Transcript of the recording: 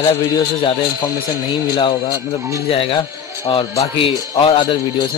Video से ज़्यादा information नहीं मिला होगा, मतलब मिल जाएगा, और बाकी और अदर वीडियोस।